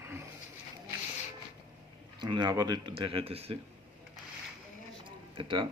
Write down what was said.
আমি আবার একটু দেখাইতেছি। এটা।